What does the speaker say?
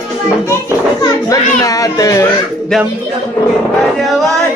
लग्नात. डम.